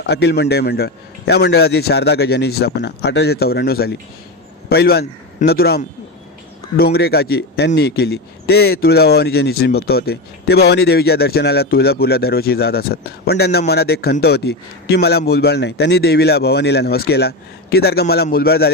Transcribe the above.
अखिल मंडळी मंडळ. या मंडळातील शारदा गजाननची स्थापना 1894 साली पैलवान नथुराम डोंगरेकाची यांनी केली. ते तुळजाभवानीचे निश्चित भक्त होते. ते भवानी देवीच्या दर्शनाला तुळजापूरला दरवर्षी जात असत. पण त्यांना मनात एक खंत होती की मला मूलबाळ नाही. त्यांनी देवीला भवानीला नवस केला की जर का मला मूलबाळ झाले.